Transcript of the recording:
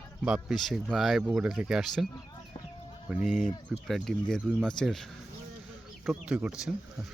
বাপ্পি শেখ ভাই বগুড়া থেকে আসছেন, উনি পিঁপড়ার ডিম দিয়ে রুই মাছের টোপ তৈরি করছেন।